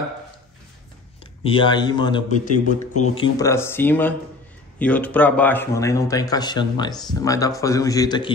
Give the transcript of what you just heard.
E aí, mano, eu coloquei um pra cima e outro pra baixo, mano. Aí não tá encaixando mais. Mas dá pra fazer um jeito aqui.